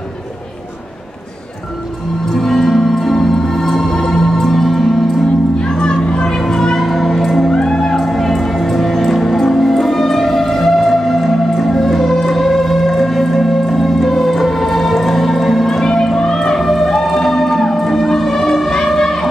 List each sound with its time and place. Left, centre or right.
2.3 s music: centre
3.9 s music: centre
5.8 s music: left
6.8 s music: centre
7.5 s music: centre
8.0 s music: centre
18.0 s siren: centre
18.9 s a sound: centre